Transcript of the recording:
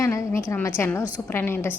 இன்றைக்கி நம்ம சேனலில் ஒரு சூப்பரான இன்ட்ரெஸ்ட்.